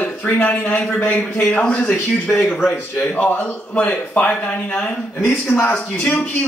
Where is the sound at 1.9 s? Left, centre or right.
Centre.